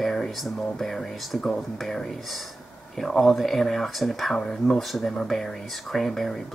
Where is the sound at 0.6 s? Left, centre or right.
Centre.